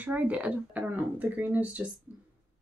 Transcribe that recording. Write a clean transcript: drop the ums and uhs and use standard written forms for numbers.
Sure I did. I don't know. The green is just